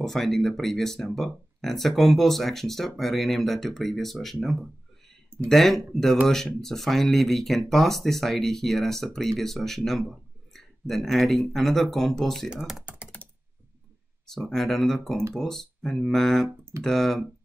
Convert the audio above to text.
For finding the previous number. And it's a compose action step. I renamed that to previous version number. Then the version. So finally we can pass this ID here as the previous version number. Then adding another compose here. So add another compose and map the